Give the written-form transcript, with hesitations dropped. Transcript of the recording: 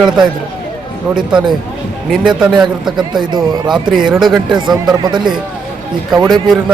ಹೇಳ್ತಾ ಇದ್ರು. ನೋಡಿ ತಾನೇ, ನಿನ್ನೆ ತಾನೇ ಆಗಿರ್ತಕ್ಕಂಥ ಇದು ರಾತ್ರಿ 2 ಗಂಟೆ ಸಂದರ್ಭದಲ್ಲಿ ಈ ಕವಡೆಬೀರಿನ.